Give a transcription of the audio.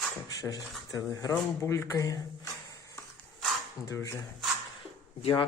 Так, ще ж телеграм булькає. Дуже дякую.